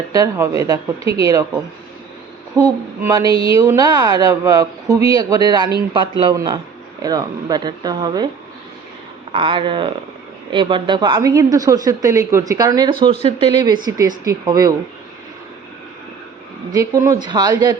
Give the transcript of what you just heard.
Batter হবে। দেখো ঠিক এরকম, খুব মানে ইয়েও না আর খুবই একবারে রানিং পাতলাও না, এরকম ব্যাটারটা হবে। আর এবার দেখো আমি কিন্তু সর্ষের তেলেই করছি, কারণ এটা সর্ষের তেলেই বেশি টেস্টি হবেও। যে কোনো ঝাল জাতীয়।